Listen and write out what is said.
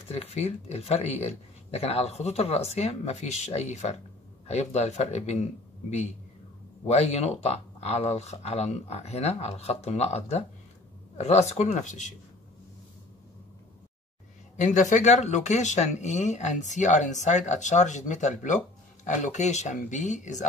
Electric field الفرق يقل، لكن على الخطوط الرأسية مفيش أي فرق، هيفضل الفرق بين B وأي نقطة على هنا على الخط المنقط ده، الرأس كله نفس الشيء. In the figure, location A and C are inside a charged metal block and location B is.